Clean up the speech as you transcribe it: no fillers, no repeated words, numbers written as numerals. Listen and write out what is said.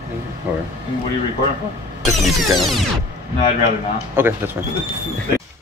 Or what are you recording for? Just a YouTube channel. No, I'd rather not. Okay, that's fine.